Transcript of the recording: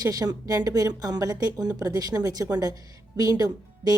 ശേഷം രണ്ടുപേരും അമ്പലത്തെ ഒന്ന് പ്രദക്ഷിണം വെച്ചുകൊണ്ട് വീണ്ടും.